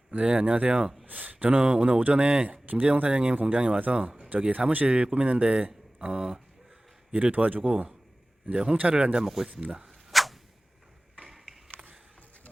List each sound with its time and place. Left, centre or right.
0.1 s speech: right
1.0 s speech: right
1.5 s speech: right
7.1 s speech: right
8.8 s speech: right
9.1 s speech: centre
9.5 s speech: right
9.8 s whip: centre
11.2 s mechanisms: centre